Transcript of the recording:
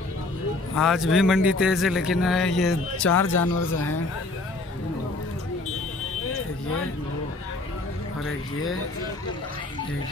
आज भी मंडी तेज़ है, लेकिन ये चार जानवर जो हैं, एक ये और एक ये, एक।